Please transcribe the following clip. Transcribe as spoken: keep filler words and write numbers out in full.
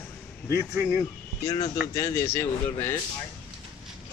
B three new. ये ना तो तैं देसे उधर हैं।